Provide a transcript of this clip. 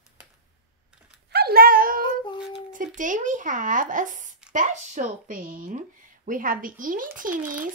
Hello! Today we have a special thing. We have the Eenie Teenie